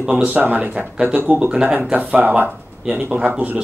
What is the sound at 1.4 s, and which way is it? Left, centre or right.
Speech, centre.